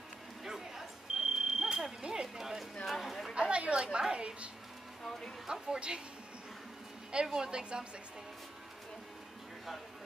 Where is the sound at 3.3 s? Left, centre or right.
Right.